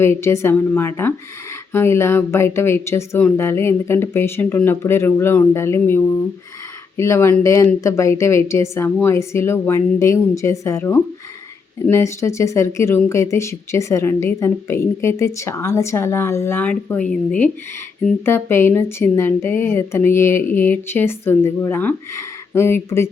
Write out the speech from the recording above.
Wait చేసామన్నమాట. ఇలా బయట వెయిట్ చేస్తూ ఉండాలి, ఎందుకంటే పేషెంట్ ఉన్నప్పుడే రూమ్లో ఉండాలి. మేము ఇలా వన్ డే అంతా బయట వెయిట్ చేసాము. ఐసీయూలో వన్ డే ఉంచేశారు. నెక్స్ట్ వచ్చేసరికి రూమ్కి అయితే షిఫ్ట్ చేశారండి. తన పెయిన్కి అయితే చాలా చాలా అల్లాడిపోయింది. ఎంత పెయిన్ వచ్చిందంటే తను ఏడ్చేస్తుంది కూడా. ఇప్పుడు.